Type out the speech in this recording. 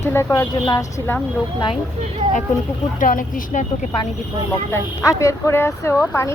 সেলাই করার জন্য আসছিলাম, লোক নাই। এখন কুকুরটা অনেক তৃষ্ণার্তকে পানি দিব মগটায়। আর বের করে আছে ও পানি।